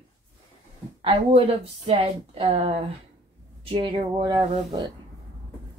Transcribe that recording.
I would have said Jade or whatever, but.